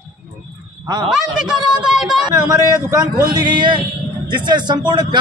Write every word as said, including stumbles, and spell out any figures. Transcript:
हाँ, बंद करो भाई बंद। हमारे ये दुकान खोल दी गई है, जिससे संपूर्ण।